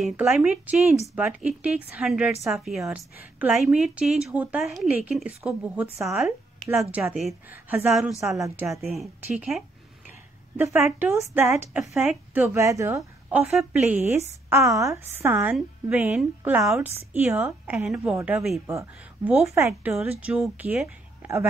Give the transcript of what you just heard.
Climate change but it takes hundreds of years. Climate change होता है लेकिन इसको बहुत साल लग जाते हैं, हजारों साल लग जाते हैं, ठीक है। The factors that affect the weather of a place are sun, wind, clouds, air and water vapour. वो फैक्टर्स जो कि